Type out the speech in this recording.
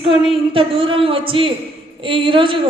ఇంత దూరం వచ్చి ఈరోజు.